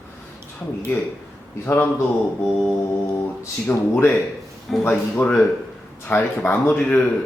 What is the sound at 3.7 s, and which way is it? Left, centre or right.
A man's voice, left.